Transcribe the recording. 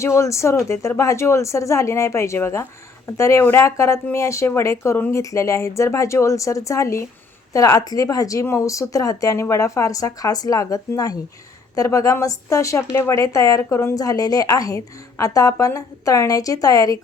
ओलसर होते, तर भाजी ओलसर झाली नाही पाहिजे बघा. तर एवढ्या आकारात मी असे वडे करून घेतलेले आहेत. जर भाजी ओलसर झाली तर आतली भाजी मऊसूत राहते आणि वडा फारसा खास लागत नाही. तर बघा, मस्त असे आपले वडे तयार करून झालेले आहेत. आता आपण तळण्याची तयारी.